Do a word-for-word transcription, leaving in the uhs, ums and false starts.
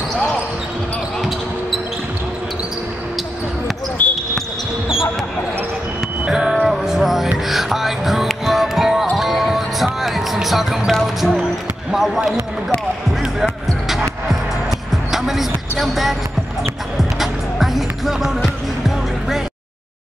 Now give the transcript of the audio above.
Girls, right? I grew up on all types. I'm talking about you. My right hand to God. I'm in this bitch, I'm back. I hit the club on the up, you won't regret.